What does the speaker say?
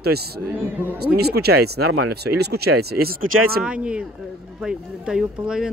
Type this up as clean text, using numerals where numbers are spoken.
То есть не скучаете, нормально все. Или скучаете? Если скучаете. Они даю половину.